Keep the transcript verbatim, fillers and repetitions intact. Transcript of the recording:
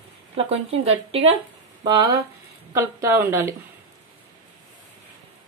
ఇట్లా కొంచెం గట్టిగా బాగా కలుపుతూ ఉండాలి.